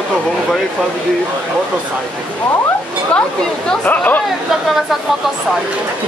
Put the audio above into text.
Motorhome vai fazer de motorcycle. Oh, Claudinho, teu sonho é atravessar de motociclo.